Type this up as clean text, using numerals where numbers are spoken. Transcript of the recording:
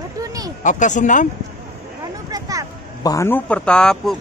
आपका शुभ नाम? भानु प्रताप। भानु प्रताप।